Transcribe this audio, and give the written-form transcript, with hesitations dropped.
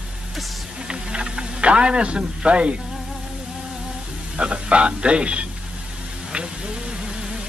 Kindness and faith are the foundation.